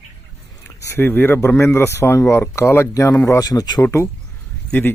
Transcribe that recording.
శ్రీ వీరబ్రహ్మేంద్ర స్వామి వారు కాలజ్ఞానం రాసిన చోటు ఇది.